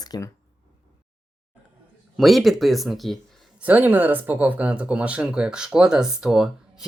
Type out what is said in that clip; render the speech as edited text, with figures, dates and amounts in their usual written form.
Мої підписники. Сьогодні в мене розпаковка на таку машинку, як Шкода 100.